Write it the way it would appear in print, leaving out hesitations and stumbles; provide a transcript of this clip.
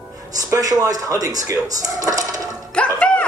Specialized hunting skills.